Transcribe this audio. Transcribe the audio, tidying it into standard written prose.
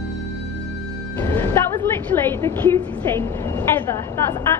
That was literally the cutest thing ever. That's